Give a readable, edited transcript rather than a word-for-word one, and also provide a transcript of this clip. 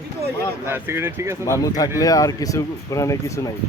মামু থাকলে আর কিছু কোরআনে কিছু নাই।